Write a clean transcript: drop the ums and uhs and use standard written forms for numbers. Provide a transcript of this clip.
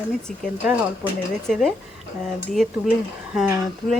আমি চিকেনটা অল্প নেড়ে চেড়ে দিয়ে তুলে।